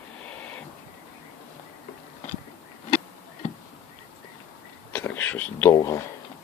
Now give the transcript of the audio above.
Так, щось довго.